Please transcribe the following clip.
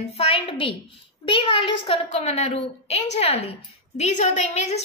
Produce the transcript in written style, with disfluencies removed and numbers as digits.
Find B. B values కనుక్కోమన్నారు. ఏం చేయాలి? These are the images.